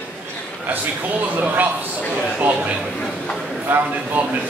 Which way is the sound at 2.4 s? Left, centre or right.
Right.